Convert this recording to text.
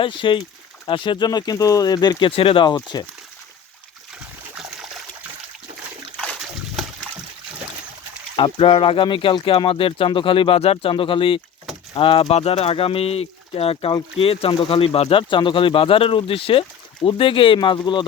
সেজন্য কিন্তু এদেরকে ছেড়ে দেওয়া হচ্ছে। আপনার আগামীকালকে আমাদের চান্দখালী বাজার, চান্দখালী বাজার আগামী কালকে চান্দখালী বাজার, চান্দখালী বাজারের উদ্দেশ্যে উদ্যোগে এই মাছগুলো।